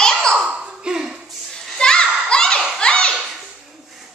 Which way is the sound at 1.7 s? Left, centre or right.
Centre.